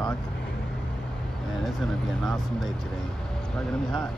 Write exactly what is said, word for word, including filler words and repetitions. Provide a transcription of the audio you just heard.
And it's gonna be an awesome day today. It's probably gonna be hot.